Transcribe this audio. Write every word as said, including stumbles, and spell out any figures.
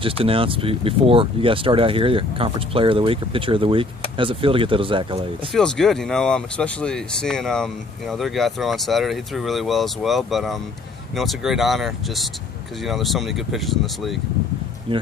Just announced before you guys start out here, your conference player of the week or pitcher of the week. How's it feel to get those accolades? It feels good, you know, um, especially seeing um, you know, their guy throw on Saturday. He threw really well as well, but um, you know, it's a great honor just because, you know, there's so many good pitchers in this league. You know,